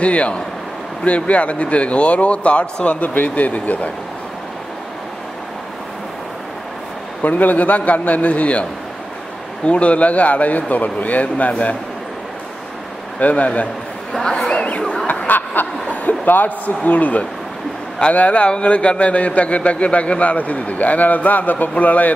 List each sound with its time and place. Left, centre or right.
0.0 s a man's voice: left
7.2 s a man's voice: left
9.7 s a man's voice: left
13.2 s a man's voice: left
14.1 s speech: centre
14.5 s speech: left
15.2 s snicker: left
15.9 s a sound: left
16.3 s a man's voice: left